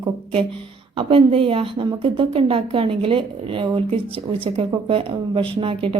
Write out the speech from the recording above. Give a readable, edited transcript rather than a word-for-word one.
ഒക്കെ. അപ്പോൾ എന്ത് ചെയ്യുക, നമുക്ക് ഇതൊക്കെ ഉണ്ടാക്കുകയാണെങ്കിൽ ഓർക്ക് ഉച്ചക്കൊക്കെ ഭക്ഷണമാക്കിയിട്ട്.